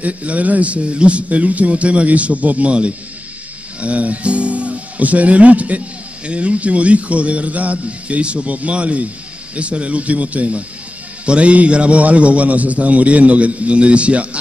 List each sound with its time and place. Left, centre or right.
0.0 s a man's voice: right